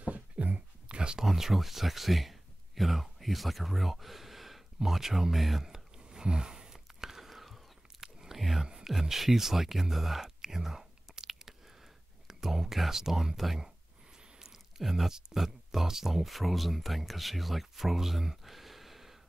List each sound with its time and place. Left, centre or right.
0.0 s dog: right
0.8 s a sound: right
1.2 s speech: centre
6.0 s whispering: right; by 7.6 s centre
8.0 s biting: centre
8.4 s a sound: centre
9.1 s speech: centre
14.4 s a sound: centre
15.3 s speech: centre